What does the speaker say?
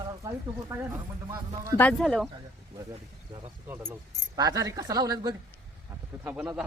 बाद झालं. बाजारी कसा लावलास बघ. आता तू थांबना.